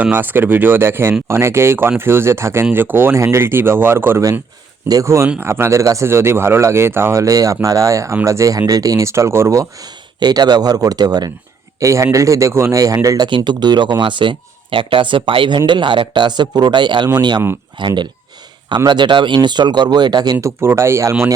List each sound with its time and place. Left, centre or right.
0.0 s speech: right
4.9 s speech: right
5.8 s speech: right
6.1 s speech: right
7.2 s speech: right
10.2 s speech: right
11.8 s speech: right
13.2 s speech: right
17.1 s speech: right
17.7 s speech: right
20.4 s speech: right